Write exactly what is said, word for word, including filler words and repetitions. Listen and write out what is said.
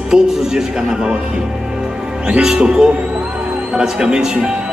Todos os dias de carnaval aqui. A gente tocou praticamente.